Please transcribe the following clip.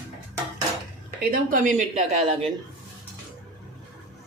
एकदम कमी मीठ टाकायला लागेल.